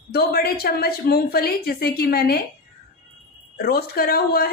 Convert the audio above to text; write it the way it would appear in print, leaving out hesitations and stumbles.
2 बड़े चम्मच मूंगफली जिसे कि मैंने रोस्ट करा हुआ है।